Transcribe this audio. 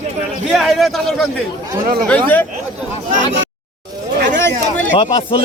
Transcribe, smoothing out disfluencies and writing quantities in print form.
দিয়ে হাইরে তালর কান্দি। হয় 45।